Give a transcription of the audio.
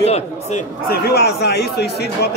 Você viu azar aí, suicídio, bota.